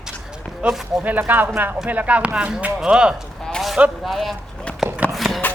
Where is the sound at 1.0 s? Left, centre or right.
Right.